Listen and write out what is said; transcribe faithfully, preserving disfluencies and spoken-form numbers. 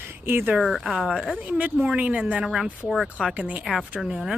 either uh, mid-morning and then around four o'clock in the afternoon. And